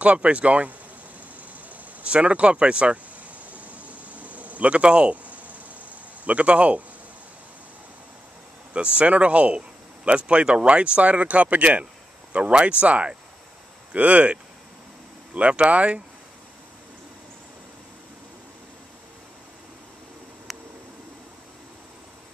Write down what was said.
Club face going. Center the club face, sir. Look at the hole. Look at the hole. The center of the hole. Let's play the right side of the cup again. The right side. Good. Left eye.